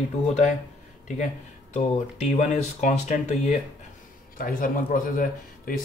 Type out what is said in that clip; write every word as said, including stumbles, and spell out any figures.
To होता है, ठीक है। तो T one is constant, तो ये आइसोथर्मल प्रोसेस है, तो ये।